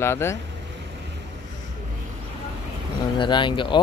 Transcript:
Mana rangi.